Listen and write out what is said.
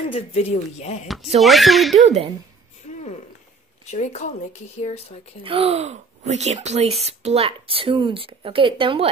End the video yet. So what should we do then? Should we call Nikki here so I can... We can play Splatoons. Okay, then what?